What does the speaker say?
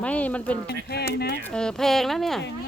ไม่ มันเป็น แพงนะ เออ แพงนะเนี่ย